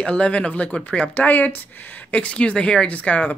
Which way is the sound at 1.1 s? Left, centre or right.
Left.